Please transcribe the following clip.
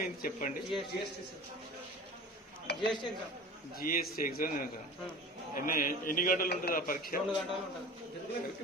చెప్పండి. GST exam. GST exam ఎన్ని గంటలు ఉంటుంది ఆ పరీక్ష? 2 గంటలు ఉంటుంది.